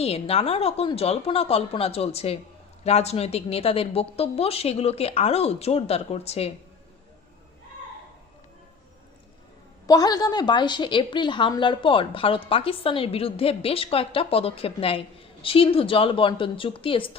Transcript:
নিয়ে নানা রকম জল্পনা কল্পনা চলছে। রাজনৈতিক নেতাদের বক্তব্য সেগুলোকে আরও জোরদার করছে। পহেলগামে 22শে এপ্রিল হামলার পর ভারত পাকিস্তানের বিরুদ্ধে বেশ কয়েকটা পদক্ষেপ নেয়। সিন্ধু জল বন্টন চুক্তি।